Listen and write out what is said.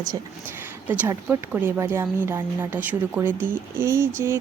আছে। তো ঝটপট করে এবারে আমি রান্নাটা শুরু করে দিই। এই যে।